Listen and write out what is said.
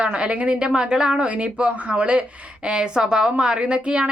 അല്ലെങ്കിൽ നിന്റെ മകളാണോ ഇനിയിപ്പോ അവള് സ്വഭാവം മാറി എന്നൊക്കെയാണ്.